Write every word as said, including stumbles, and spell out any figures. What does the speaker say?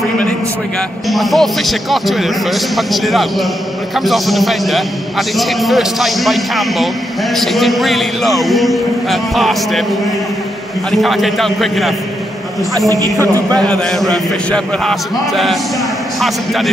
Freeman in swinger. I thought Fisher got to it at first, punched it out, but it comes off a defender and it's hit first time by Campbell. He's hit it really low uh, past him, and he can't get down quick enough. I think he could do better there, uh, Fisher, but hasn't uh, hasn't done it.